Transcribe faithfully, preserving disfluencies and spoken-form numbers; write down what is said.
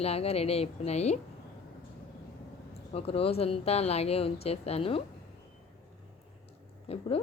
ఇలాగా రెడీ అయిపోయినాయి. ఒక రోజంతా అలాగే ఉంచేసాను. ఇప్పుడు.